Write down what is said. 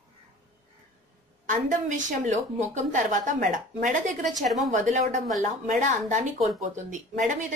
అందం విషయంలో ముఖం తర్వాత మెడ. మెడ దగ్గర చర్మం వదులవడం వల్ల మెడ అందాన్ని కోల్పోతుంది. మెడ మీద